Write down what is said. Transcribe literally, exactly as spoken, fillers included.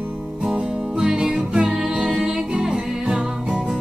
When you break it off.